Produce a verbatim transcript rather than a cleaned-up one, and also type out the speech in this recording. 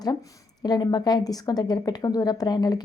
ఇలా నిమ్మకాయని తీసుకొని దగ్గర పెట్టుకుని దూర ప్రయాణాలకి.